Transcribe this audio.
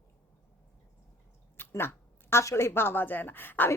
না, আসলেই ভাবা যায় না। আমি।